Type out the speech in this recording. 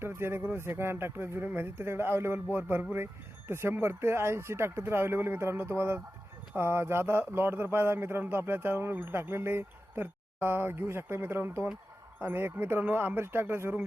जेणेकरून second hand tractor जुने म्हणजे त्याच्याकडे अवेलेबल बोर भरपूर आहे. तर 100 ते 80 ट्रॅक्टर तर अवेलेबल मित्रांनो. तुम्हाला जादा लॉट जर पाहिजे मित्रांनो, तर आपल्या चॅनलवर व्हिडिओ टाकलेले आहे, तर घेऊ शकता मित्रांनो तुम्हाला. आणि एक मित्रांनो, अमरीश ट्रॅक्टर शोरूम.